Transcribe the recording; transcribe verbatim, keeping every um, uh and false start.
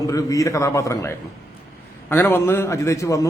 ഒരു വീര കഥാപാത്രങ്ങളായിരുന്നു. അങ്ങനെ വന്ന് അജിതേച്ചി വന്നു.